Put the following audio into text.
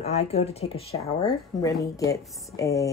I go to take a shower. Remy gets a